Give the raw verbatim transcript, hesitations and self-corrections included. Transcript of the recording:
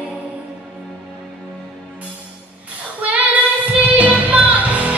When I see your monster.